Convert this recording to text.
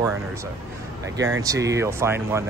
Foreigners. I guarantee you'll find one.